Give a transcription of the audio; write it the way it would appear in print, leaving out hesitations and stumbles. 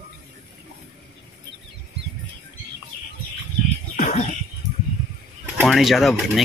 पानी ज़्यादा भरने।